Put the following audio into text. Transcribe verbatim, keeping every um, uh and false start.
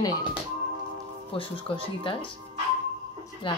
Tiene pues sus cositas, la